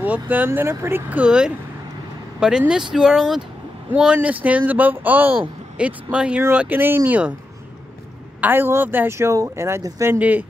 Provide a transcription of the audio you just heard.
Of them that are pretty good, but in this world, one stands above all. It's My Hero Academia. I love that show and I defend it.